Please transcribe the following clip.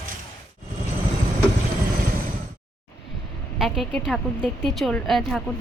একে একে ঠাকুর দেখতে ঠাকুর।